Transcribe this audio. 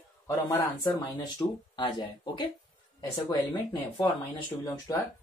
और हमारा आंसर -2 आ जाए। ओके, ऐसा कोई एलिमेंट नहीं है। For -2 belongs to R।